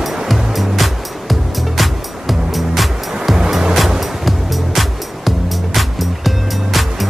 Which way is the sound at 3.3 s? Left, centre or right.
Centre.